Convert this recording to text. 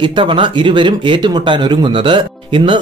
ഇത്തവണ ഇരുവരും ഏറ്റുമുട്ടാനൊരുങ്ങുന്നത്. ഇന്ന്